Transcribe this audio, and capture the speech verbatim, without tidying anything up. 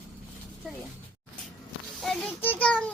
சரியா?